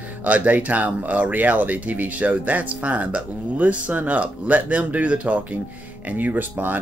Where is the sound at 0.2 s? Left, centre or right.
Right.